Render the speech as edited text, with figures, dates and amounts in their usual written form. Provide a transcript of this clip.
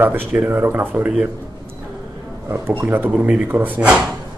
Hrát ještě jeden rok na Floridě, pokud na to budu mít výkonnostně.